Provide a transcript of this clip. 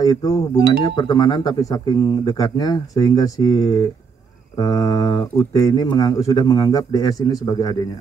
Itu hubungannya pertemanan, tapi saking dekatnya sehingga si UT ini sudah menganggap DS ini sebagai adiknya.